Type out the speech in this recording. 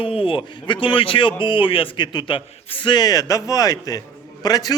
ВО, виконуючий обов'язки тут. Все, давайте. Працюйте.